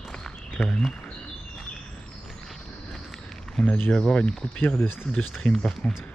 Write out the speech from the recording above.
Carrément. On a dû avoir une coupure de stream par contre.